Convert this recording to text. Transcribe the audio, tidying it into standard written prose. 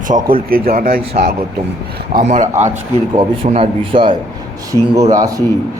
সকলকে জানাই স্বাগতম। আমার আজকের গবেষণার বিষয় সিংহ রাশি।